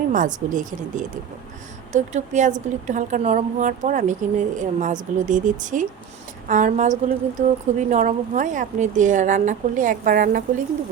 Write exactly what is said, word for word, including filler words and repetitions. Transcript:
মাছগুলি এখানে দিয়ে দেব। তো একটু পেঁয়াজগুলি একটু হালকা নরম হওয়ার পর আমি এখানে মাছগুলো দিয়ে দিচ্ছি। আর মাছগুলো কিন্তু খুবই নরম হয়, আপনি রান্না করলে একবার রান্না করলে কিন্তু।